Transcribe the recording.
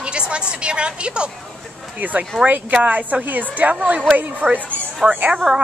He just wants to be around people. He's a great guy, so he is definitely waiting for his forever.